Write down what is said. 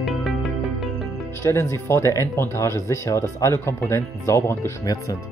Stellen Sie vor der Endmontage sicher, dass alle Komponenten sauber und geschmiert sind.